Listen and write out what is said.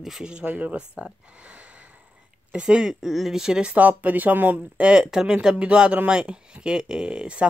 Difficile farglielo passare. E se gli dicete stop, diciamo, è talmente abituato ormai che sa.